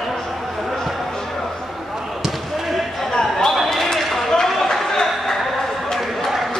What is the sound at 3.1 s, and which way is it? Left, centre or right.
Basketball bounce, centre.